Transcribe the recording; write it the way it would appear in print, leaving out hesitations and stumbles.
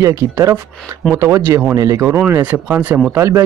की तरफ मुतवज्जे होने लगे और उन्होंने आसिफ खान से मुतालबा।